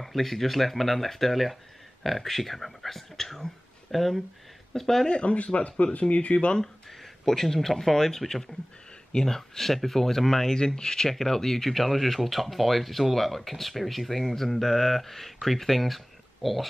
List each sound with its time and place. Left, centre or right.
0.0 s speech: centre
5.0 s speech: left
6.6 s speech: centre
11.7 s speech: centre